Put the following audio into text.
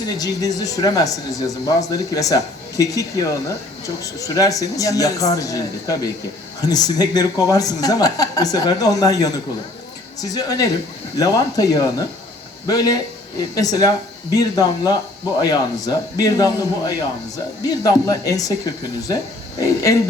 Cildinizi süremezsiniz yazın. Bazıları ki mesela kekik yağını çok sürerseniz Yanarız, yakar cildi tabii ki. Hani sinekleri kovarsınız ama bu sefer de ondan yanık olur. Size önerim lavanta yağını böyle mesela bir damla bu ayağınıza, bir damla bu ayağınıza, bir damla ense kökünüze, el.